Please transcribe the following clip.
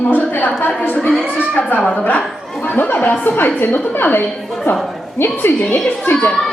Może tę latarkę, żeby nie przeszkadzała, dobra? No dobra, słuchajcie, no to dalej. Co? Niech przyjdzie, niech już przyjdzie.